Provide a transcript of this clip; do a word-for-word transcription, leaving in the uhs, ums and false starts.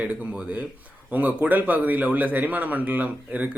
எடுக்கும்போது உங்கள் குடல் பகுதியில் உள்ள செரிமான மண்டலம் இருக்கு.